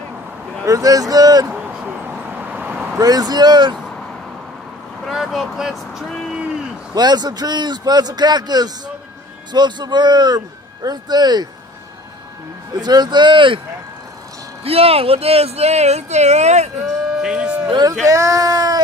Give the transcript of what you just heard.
Earth Day's good. Praise the earth. Keep it Arvo, plant some trees. Plant some trees, plant some cactus. Smoke some herb. Earth Day. It's Earth Day. Dion, what day is today? Earth Day, right? Can you smoke Earth Day!